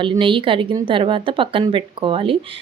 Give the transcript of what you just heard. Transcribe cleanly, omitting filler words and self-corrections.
నెయ్యి కరిగిన తర్వాత పక్కన పెట్టుకోవాలి.